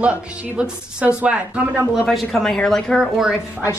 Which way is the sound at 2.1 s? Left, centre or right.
Centre.